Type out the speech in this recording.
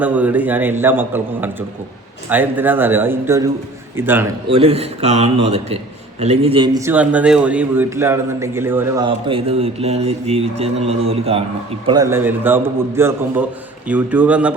വീട് ഞാൻ എല്ലാ മക്കൾക്കും കാണിച്ചു കൊടുക്കും. അതെന്തിനാണെന്നറിയോ? അതിന്റെ ഒരു ഇതാണ്, ഓല് കാണണം അതൊക്കെ. അല്ലെങ്കിൽ ജനിച്ചു വന്നതേ ഓല് ഈ വീട്ടിലാണെന്നുണ്ടെങ്കിൽ ഓലെ വാപ്പ ഏത് വീട്ടിലാണ് ജീവിച്ചതെന്നുള്ളത് ഓല് കാണണം. ഇപ്പോഴല്ല, വലുതാകുമ്പോൾ ബുദ്ധി ഇറക്കുമ്പോൾ യൂട്യൂബ് എന്ന.